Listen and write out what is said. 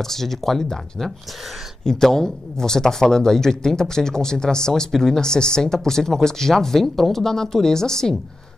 Que seja de qualidade, né? Então, você está falando aí de 80% de concentração, a espirulina 60%, uma coisa que já vem pronto da natureza, sim.